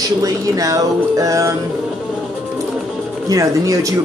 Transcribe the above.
You know, the Neo Geo